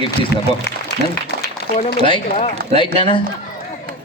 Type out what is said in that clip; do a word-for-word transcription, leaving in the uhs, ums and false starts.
Gift ఇస్తా పో. Right right నాన్న.